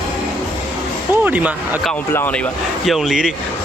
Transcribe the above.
ဟိုးဒီမှာအကောင်ပလောင်နေပါယုံလေးတွေ။